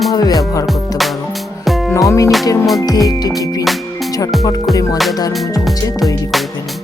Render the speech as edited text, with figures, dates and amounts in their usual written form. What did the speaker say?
ভাবে ব্যবহার করতে পারো। 9 মিনিটের মধ্যে একটি টিফিন ঝটপট করে মজাদার মুচমুচে তৈরি করে ফেলুন।